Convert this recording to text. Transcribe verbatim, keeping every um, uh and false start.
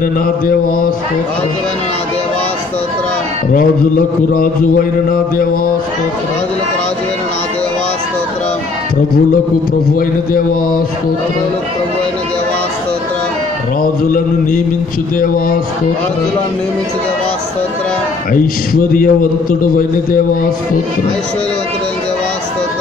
నా దేవా స్తోత్రం. రాజువైన నా దేవా స్తోత్రం. రాజులకు రాజువైన నా దేవా స్తోత్రం. రాజులకు రాజువైన నా దేవా స్తోత్రం. ప్రభులకు ప్రభు అయిన దేవా స్తోత్రం. ప్రభువులకు ప్రభు అయిన దేవా స్తోత్రం. రాజులను నియమించు దేవా స్తోత్రం. రాజులను నియమించు దేవా స్తోత్రం. ఐశ్వర్యవంతుడు అయిన దేవా స్తోత్రం. ఐశ్వర్యవంతుడైన దేవా స్తోత్రం.